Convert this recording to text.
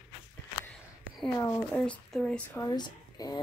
Now, there's the race cars.